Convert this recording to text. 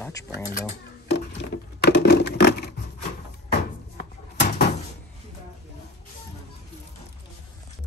Dutch brand though.